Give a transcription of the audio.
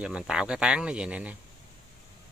Giờ mình tạo cái tán nó vậy nè anh em.